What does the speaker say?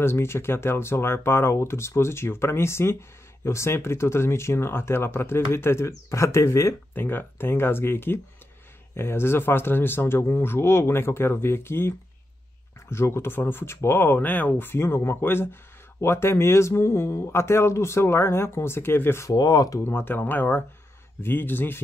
Transmite aqui a tela do celular para outro dispositivo. Para mim, sim, eu sempre estou transmitindo a tela para TV, até engasguei aqui. Às vezes eu faço transmissão de algum jogo, né, que eu quero ver aqui, jogo que eu estou falando futebol, né, ou filme, alguma coisa, ou até mesmo a tela do celular, né, quando você quer ver foto numa tela maior, vídeos, enfim.